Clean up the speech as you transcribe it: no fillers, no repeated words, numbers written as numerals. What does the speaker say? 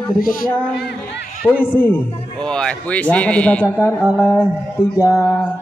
Berikutnya puisi. Wah, puisi yang akan dibacakan oleh tiga.